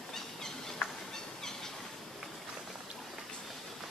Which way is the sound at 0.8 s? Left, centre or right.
Left.